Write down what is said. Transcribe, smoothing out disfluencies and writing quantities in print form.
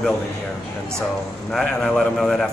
Building here. And so, and I let them know that after.